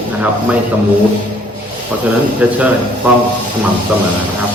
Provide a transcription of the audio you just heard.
นะครับ ไม่ smooth เพราะฉะนั้น pressure ต้องสม่ำเสมอนะครับ